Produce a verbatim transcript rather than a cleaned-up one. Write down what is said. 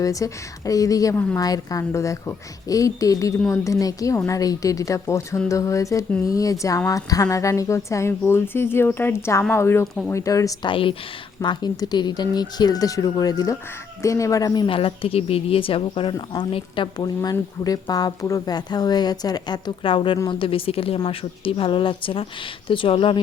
রয়েছে। আর এইদিকে আমার মায়ের কাণ্ড দেখো, এই টেডির মধ্যে নাকি ওনার এই টেডিটা পছন্দ হয়েছে, নিয়ে জামা টানাটানি করছে। আমি বলছি যে ওটার জামা ওই রকম, ওইটা ওর স্টাইল। মা কিন্তু টেডিটা নিয়ে খেলতে শুরু করে দিল। দেন এবার আমি মেলার থেকে বেরিয়ে যাব, কারণ অনেকটা পরিমাণ ঘুরে পা পুরো ব্যথা হয়ে গেছে, আর এত ক্রাউডের মধ্যে বেসিক্যালি আমার সত্যিই ভালো লাগছে না। তো চলো আমি।